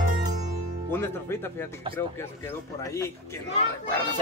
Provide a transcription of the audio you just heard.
Una estrofita, fíjate que creo que se quedó por ahí, que no recuerdo.